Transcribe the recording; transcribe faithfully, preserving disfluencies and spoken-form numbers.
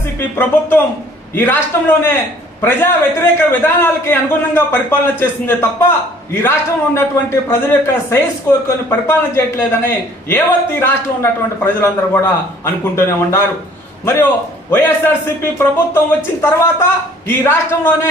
వైఎస్ఆర్సీపీ ప్రభుత్వం ఈ రాష్ట్రంలోనే ప్రజా వ్యతిరేక విధానాలకి అనుగుణంగా పరిపాలన చేస్తుంది తప్ప ఈ రాష్ట్రంలో ఉన్నటువంటి ప్రజల యొక్క శ్రేయస్సు కోరుకొని పరిపాలన చేయట్లేదని ఏవత్ ఈ రాష్ట్రంలో ఉన్నటువంటి ప్రజలందరూ కూడా అనుకుంటూనే ఉన్నారు. మరియు వైఎస్ఆర్సీపీ ప్రభుత్వం వచ్చిన తర్వాత ఈ రాష్ట్రంలోనే.